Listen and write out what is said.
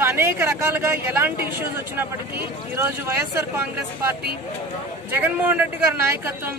అనేక రకాలుగా ఎలాంటి ఇష్యూస్ వచ్చినప్పటికీ ఈరోజు వైఎస్ఆర్ కాంగ్రెస్ పార్టీ జగన్మోహన్ రెడ్డి గారి నాయకత్వం.